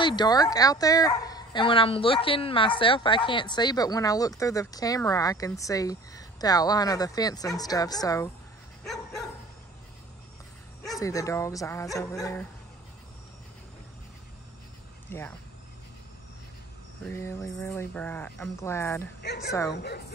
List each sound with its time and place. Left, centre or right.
0.0 s speech: centre
8.8 s dog: centre
10.9 s speech: centre
15.0 s speech: centre
17.0 s speech: centre
19.2 s a woman's voice: left